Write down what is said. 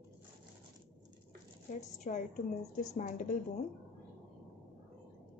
Let's try to move this mandible bone.